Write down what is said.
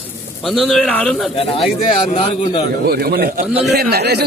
19,600. ఆగితే అనుకున్నాడు. 19,600.